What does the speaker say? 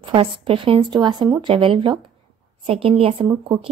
First প্ৰিফাৰেঞ্চটো আছে মোৰ travel vlog, secondly আছে মোৰ কুকিং।